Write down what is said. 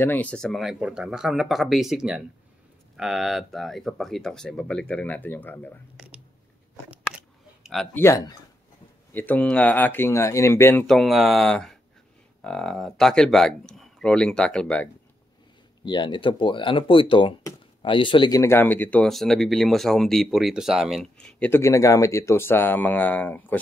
Yan ang isa sa mga importante. Napaka-basic niyan. At ipapakita ko sa inyo. Babalik na rin natin yung camera. At yan. Itong aking inimbentong tackle bag. Rolling tackle bag. Yan. Ito po. Ano po ito? Usually ginagamit ito, nabibili mo sa Home Depot rito sa amin. Ito ginagamit ito sa mga